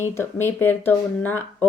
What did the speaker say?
మీ పేరుతో ఉన్న.